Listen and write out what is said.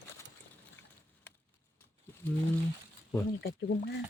ตรงนี้ก็จูมงาม